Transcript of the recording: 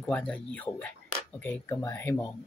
關就係2號嘅。OK，咁啊希望。